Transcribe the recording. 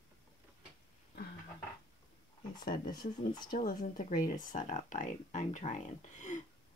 Like I said, this still isn't the greatest setup. I'm trying.